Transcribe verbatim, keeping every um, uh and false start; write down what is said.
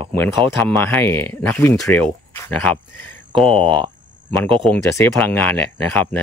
เหมือนเขาทำมาให้นักวิ่ง trail นะครับ ก็มันก็คงจะ save พลังงานแหละนะครับนะ